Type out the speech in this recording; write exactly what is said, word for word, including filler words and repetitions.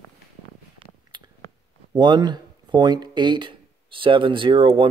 one point eight seven zero, one.